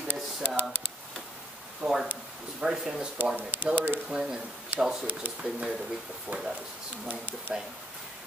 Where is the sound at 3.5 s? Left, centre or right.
Right.